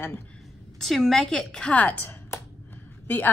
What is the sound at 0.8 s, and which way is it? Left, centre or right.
Speech, centre.